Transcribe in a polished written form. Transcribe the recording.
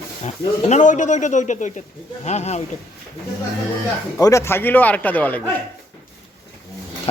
না না, ওইটা তো, ওইটা তো, ওইটা তো, ওইটা, হ্যাঁ হ্যাঁ, ওইটা, ওইটা থাকিলেও আরেকটা দেওয়া লাগবে।